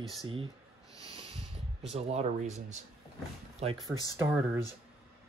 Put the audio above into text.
PC? There's a lot of reasons. Like, for starters,